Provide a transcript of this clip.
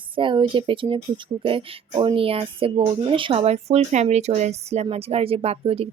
আর ওই যে পেছনে পুচকুকে ও নিয়ে আসছে, বউ, মানে সবাই ফুল ফ্যামিলি চলে এসেছিলাম আজকে। আর যে বাপি ওদিক।